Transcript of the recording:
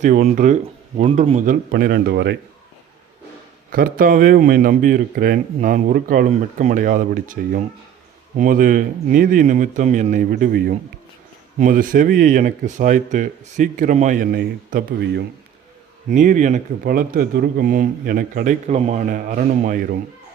1, 1 முதல் 12 வரை. கர்த்தாவே, உம்மை நம்பியிருக்கிறேன், நான் ஒரு காலும் வெட்கமடையாதபடி செய்யும். உமது நீதி நிமித்தம் என்னை விடுவியும். உமது செவியை எனக்கு சாய்த்து சீக்கிரமாய் என்னை தப்புவியும். நீர் எனக்கு பலத்த துருகமும் எனக்கு அடைக்கலமான அரணுமாயிரும்.